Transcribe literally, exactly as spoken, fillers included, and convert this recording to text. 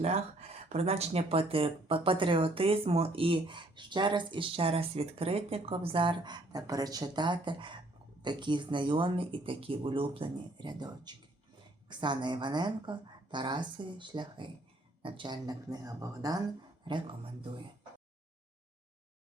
Шлях, про значення патріотизму і ще раз і ще раз відкрити Кобзар та перечитати такі знайомі і такі улюблені рядочки. Оксана Іваненко, "Тарасові шляхи". Навчальна книга "Богдан" рекомендує.